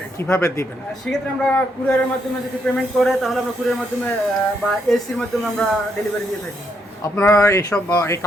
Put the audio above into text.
কিভাবে দিবেন? সেক্ষেত্রে আমরা কুরিয়ারের মাধ্যমে যদি পেমেন্ট করে তাহলে আমরা কুরিয়ারের মাধ্যমে বা এসির মাধ্যমে আমরা ডেলিভারি দিয়ে থাকি। আপনারা এসব এই।